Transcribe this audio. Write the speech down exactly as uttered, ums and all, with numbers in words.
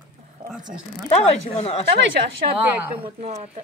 پَتہٕ ٲسۍ وَنان۔ تَوَے چھِ وَنان۔ تَوَے چھُ اَتھ شب دیگ پیوٚمُت ناو۔ تہٕ۔